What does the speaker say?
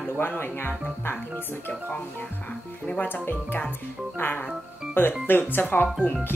หรือว่าหน่วยงานต่างๆ ที่มีส่วนเกี่ยวข้องเนี้ยค่ะ ไม่ว่าจะเป็นการ เปิดตึกเฉพาะกลุ่ม